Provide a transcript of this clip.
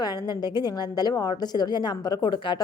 വേണമെന്നുണ്ടെങ്കിൽ നിങ്ങൾ എന്തായാലും ഓർഡർ ചെയ്തോളൂ. ഞാൻ നമ്പർ കൊടുക്കാം കേട്ടോ.